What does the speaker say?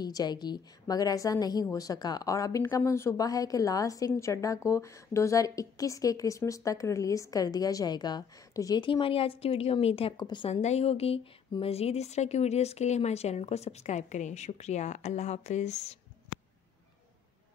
जाएगी, मगर ऐसा नहीं हो सका। और अब इनका मंसूबा है कि लाल सिंह चड्ढा को 2021 के क्रिसमस तक रिलीज़ कर दिया जाएगा। तो ये थी हमारी आज की वीडियो, उम्मीद है आपको पसंद आई होगी। मज़ीद इस तरह की वीडियोस के लिए हमारे चैनल को सब्सक्राइब करें। शुक्रिया, अल्लाह हाफिज़।